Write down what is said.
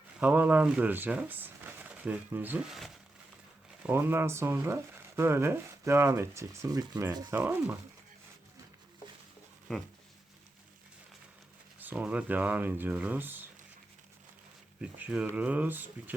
Havalandıracağız Defneciğim. Ondan sonra böyle devam edeceksin bükmeye, tamam mı? Hı. Sonra devam ediyoruz. Büküyoruz.